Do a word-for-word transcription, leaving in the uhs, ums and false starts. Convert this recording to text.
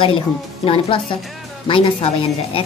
अगाडि लेखौँ किनभने प्लस छ, माइनस छ। अब यहाँनिर।